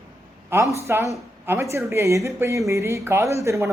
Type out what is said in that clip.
Armstrong அமைச்சருடைய எதிர்ப்பையும் மீறி காதல் திருமணம்.